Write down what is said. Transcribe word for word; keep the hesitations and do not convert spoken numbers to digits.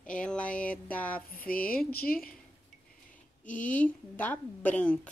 Ela é da verde e da branca.